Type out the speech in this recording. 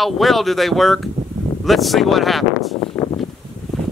How well do they work? Let's see what happens.